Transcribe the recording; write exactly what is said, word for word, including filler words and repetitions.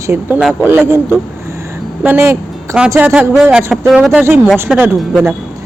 সেদ্ধ না করলে কিন্তু মানে কাঁচা থাকবে, আর সবথেকে বড় কথা সেই মশলাটা ঢুকবে না।